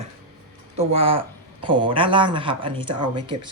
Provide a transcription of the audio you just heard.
ตัวโถด้านล่างนะครับ อันนี้จะเอาไว้เก็บ